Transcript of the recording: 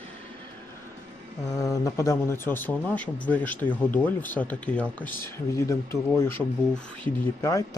Нападемо на цього слона, щоб вирішити його долю все-таки якось. Відійдемо турою, щоб був хід Е5.